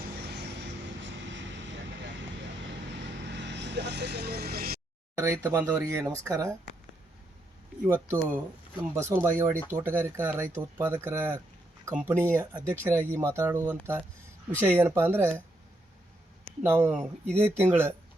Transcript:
ರೈತ ಬಾಂಧವರಿಗೆ ನಮಸ್ಕಾರ. ಇವತ್ತು ನಮ್ಮ ಬಸವನ ಬಾಗೇವಾಡಿ ತೋಟಗಾರಿಕಾ ರೈತ ಉತ್ಪಾದಕರ ಕಂಪನಿಯ ಅಧ್ಯಕ್ಷರಾಗಿ ಮಾತಾಡುವಂಥ ವಿಷಯ ಏನಪ್ಪ ಅಂದರೆ, ನಾವು ಇದೇ ತಿಂಗಳ.